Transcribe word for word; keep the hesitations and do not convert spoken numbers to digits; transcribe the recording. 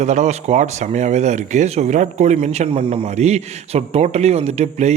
இந்த தடவை ஸ்குவாட் செமையாகவே தான் இருக்குது. ஸோ விராட் கோலி மென்ஷன் பண்ண மாதிரி, ஸோ டோட்டலி வந்துட்டு பிளே.